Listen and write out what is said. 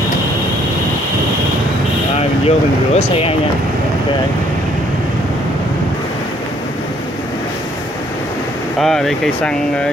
Rồi mình vô mình rửa xe nha. Ok. À, đây cây xăng.